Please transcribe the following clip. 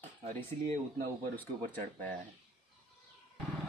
और इसलिए उतना ऊपर उसके ऊपर चढ़ पाया है।